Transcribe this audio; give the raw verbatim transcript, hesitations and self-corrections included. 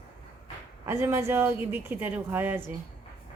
아줌마 저기 미키 데리고 가야지.